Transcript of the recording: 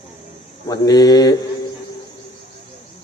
วันนี้